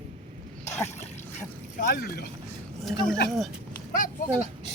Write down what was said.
കാലിനുള്ളിലോ?